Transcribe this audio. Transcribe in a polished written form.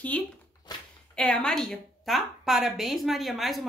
Aqui é a Maria, tá? Parabéns, Maria, mais uma.